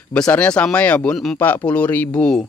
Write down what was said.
Besarnya sama ya Bun, 40.000.